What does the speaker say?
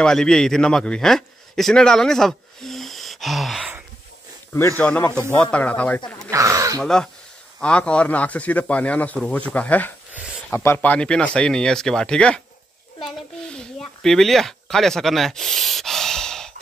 वाली भी यही थी, नमक भी है, इसी ने डाला नहीं सब। हाँ, मिर्च और नमक तो बहुत तगड़ा था भाई, मतलब आँख और नाक से सीधे पानी आना शुरू हो चुका है। अब पर पानी पीना सही नहीं है इसके बाद, ठीक है? मैंने पी लिया। पी भी लिया, खा लिया, ऐसा करना है।